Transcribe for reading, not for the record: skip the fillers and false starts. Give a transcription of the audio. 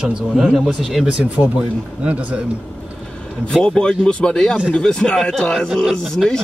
Schon so, ne? Der muss sich eh ein bisschen vorbeugen, ne? Dass er im Vorbeugen muss man eh ab einem gewissen Alter, also das ist nicht.